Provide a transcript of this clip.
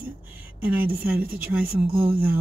And I decided to try some clothes out.